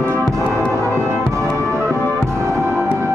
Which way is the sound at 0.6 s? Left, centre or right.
Right.